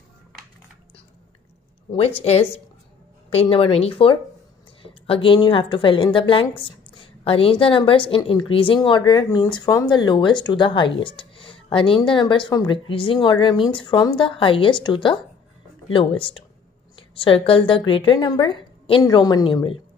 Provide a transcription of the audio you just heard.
Which is page number 24. Again, you have to fill in the blanks. Arrange the numbers in increasing order means from the lowest to the highest. Arrange the numbers from decreasing order means from the highest to the lowest. Circle the greater number in Roman numeral.